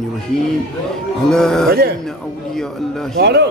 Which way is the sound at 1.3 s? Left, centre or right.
Centre.